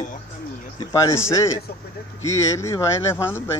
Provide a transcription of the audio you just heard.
De parecer que ele vai levando bem.